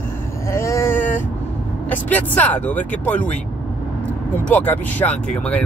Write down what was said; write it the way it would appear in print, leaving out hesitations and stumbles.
È spiazzato, perché poi lui un po' capisce anche che magari